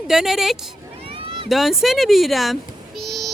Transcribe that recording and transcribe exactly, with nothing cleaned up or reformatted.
Dönerek. Dönsene bir İrem.